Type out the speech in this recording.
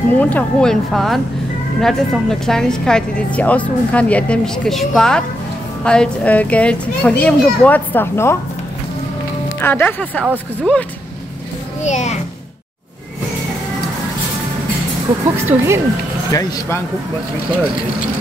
Montag holen fahren. Und hat jetzt noch eine Kleinigkeit, die sie sich aussuchen kann. Die hat nämlich gespart, halt Geld von ihrem Geburtstag noch. Ah, das hast du ausgesucht? Ja. Wo guckst du hin? Ja, ich war gucken, was wie teuer die ist.